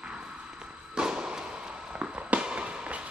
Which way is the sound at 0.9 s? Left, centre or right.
Centre.